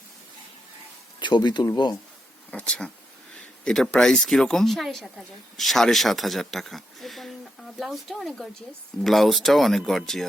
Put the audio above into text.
ছবি তুলবো। আচ্ছা, এটার প্রাইস কিরকম? 7,500। 7,500 টাকা। এবং ব্লাউজটাও অনেক গর্জিয়াস। ব্লাউজটাও অনেক গর্জিয়াস।